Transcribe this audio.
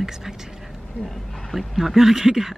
Expected. Yeah. Like not be able to get gas.